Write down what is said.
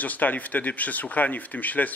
Zostali wtedy przesłuchani w tym śledztwie.